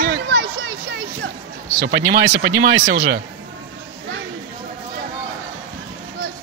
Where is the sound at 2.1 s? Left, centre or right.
Right.